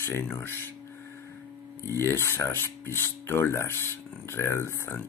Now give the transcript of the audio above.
Senos y esas pistolas realzan.